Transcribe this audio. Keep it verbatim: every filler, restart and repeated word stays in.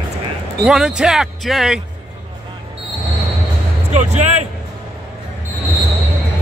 One attack, Jay. Let's go, Jay.